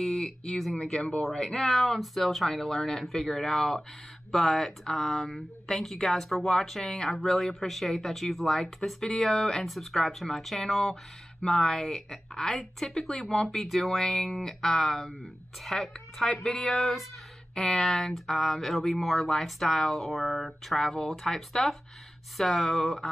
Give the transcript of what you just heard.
Using the gimbal right now. I'm still trying to learn it and figure it out. But thank you guys for watching. I really appreciate that you've liked this video and subscribed to my channel. I typically won't be doing tech type videos, and it'll be more lifestyle or travel type stuff. So